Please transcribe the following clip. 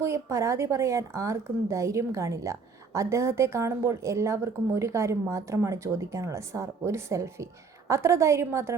പോയി പരാതി പറയാൻ ആർക്കും ധൈര്യം കാണില്ല. അദ്ദേഹത്തെ കാണുമ്പോൾ എല്ലാവർക്കും ഒരു കാര്യം മാത്രമാണ് ചോദിക്കാനുള്ളത്, സാർ ഒരു സെൽഫി. അത്ര ധൈര്യം മാത്രമേ.